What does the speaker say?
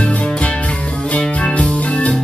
(no speech)